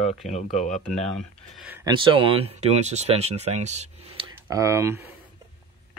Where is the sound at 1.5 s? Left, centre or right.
Centre; by 4.2 s right.